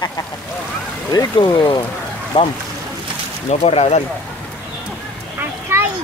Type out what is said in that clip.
Rico. Vamos. No corra, dale.